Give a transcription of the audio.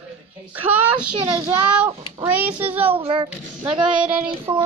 Caution is out. Race is over. Lego 884.